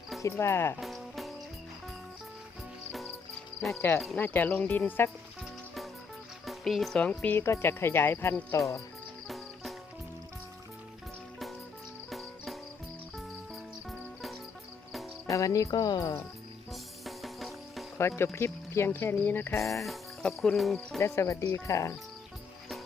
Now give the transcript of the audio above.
คิดว่า น่าจะลงดินสัก ปี2 ปีก็จะขยายพันธุ์ต่อ แล้ววันนี้ก็ ขอจบคลิปเพียงแค่นี้นะคะ ขอบคุณและสวัสดีค่ะ